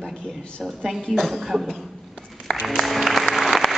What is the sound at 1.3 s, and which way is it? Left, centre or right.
Speech, centre.